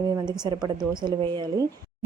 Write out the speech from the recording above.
8 మందికి సరిపడా దోశలు వేయాలి.